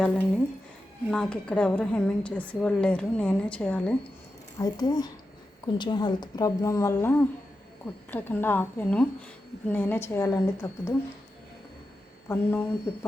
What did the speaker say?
చేయాలండి. నాకు ఇక్కడ ఎవరు హెమ్మింగ్ చేసేవాళ్ళు లేరు, నేనే చేయాలి. అయితే కొంచెం హెల్త్ ప్రాబ్లం వల్ల కుట్టకుండా ఆపాను. ఇప్పుడు నేనే చేయాలండి, తప్పదు. పన్ను పిప్ప.